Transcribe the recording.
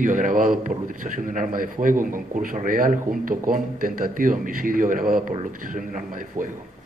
Agravado por la utilización de un arma de fuego en concurso real junto con tentativa de homicidio agravada por la utilización de un arma de fuego.